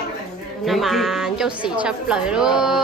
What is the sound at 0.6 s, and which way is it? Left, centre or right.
A woman's voice, centre.